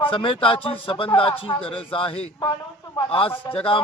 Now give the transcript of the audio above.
समेटाची, सबंधाची गरज आहे. आज जगा.